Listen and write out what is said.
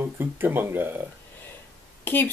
Cucamonga. Keep